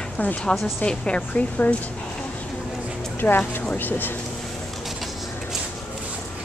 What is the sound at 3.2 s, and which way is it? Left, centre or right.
Speech, left.